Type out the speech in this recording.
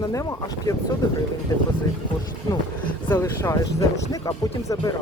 На Немо аж 500 гривень депозит ну, залишаєш за рушник, а потім забираєш.